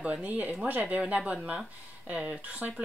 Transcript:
Abonné. Moi, j'avais un abonnement, tout simplement.